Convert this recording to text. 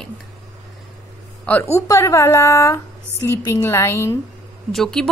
और ऊपर वाला स्लीपिंग लाइन जो कि।